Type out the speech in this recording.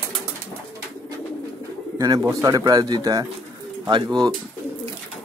इन्होंने बहुत सारे प्राइज जीते हैं। आज वो।